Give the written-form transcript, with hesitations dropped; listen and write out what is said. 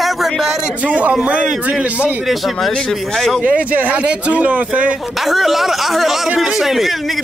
Everybody too immune to this shit. That shit be nigga be hate. Yeah, it's just hate. You know what I'm saying? I heard a lot of people saying that.